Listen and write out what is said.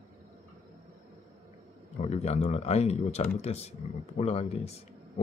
여기 안 올라. 아니, 이거 잘못됐어요. 올라가게 돼 있어요.